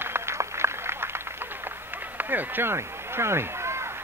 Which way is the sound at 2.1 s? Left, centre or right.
Right.